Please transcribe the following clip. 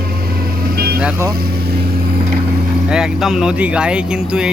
দেখো একদম নদী গায়ে কিন্তু।